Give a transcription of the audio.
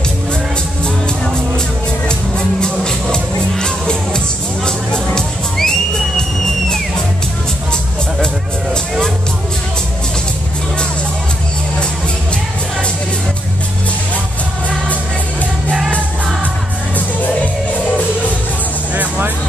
Damn light.